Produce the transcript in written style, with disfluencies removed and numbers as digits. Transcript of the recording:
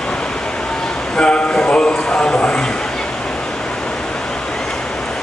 मैं आपका बहुत आभारी हूँ।